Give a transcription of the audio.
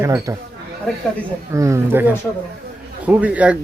আরেকটা আরেকটা ডিজাইন, দেখেন খুবই।